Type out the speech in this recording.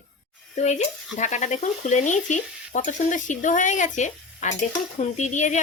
তো এই যে ঢাকাটা দেখুন খুলে নিয়েছি, কত সুন্দর সিদ্ধ হয়ে গেছে। আর দেখুন খুন্তি দিয়ে যে।